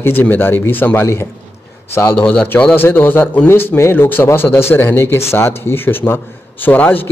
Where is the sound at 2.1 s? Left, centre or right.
Centre.